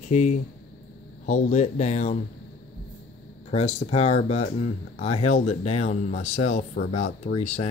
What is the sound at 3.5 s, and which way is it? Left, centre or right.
Speech, left.